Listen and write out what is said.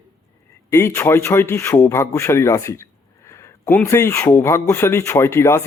এই ছয়টি সৌভাগ্যশালী রাশির। কোন সেই সৌভাগ্যশালী ছয়টি রাশি?